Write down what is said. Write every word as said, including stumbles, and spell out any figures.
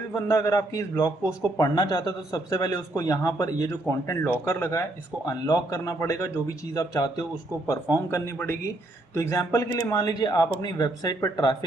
बंदा अगर आपकी इस ब्लॉग पोस्ट को पढ़ना चाहता है तो सबसे पहले उसको यहाँ पर ये जो कंटेंट लॉकर लगा है इसको अनलॉक करना पड़ेगा, जो भी चीज़ आप चाहते हो उसको परफॉर्म करनी पड़ेगी। तो एग्जाम्पल के लिए मान लीजिए आप अपनी वेबसाइट पर ट्रैफिक।